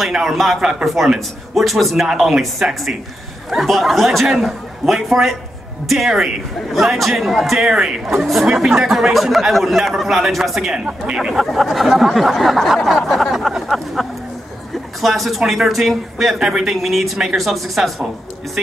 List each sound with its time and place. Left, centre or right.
0.0 s speech: centre
0.6 s speech: centre
0.8 s speech: centre